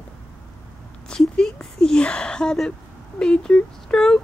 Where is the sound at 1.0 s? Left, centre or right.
Centre.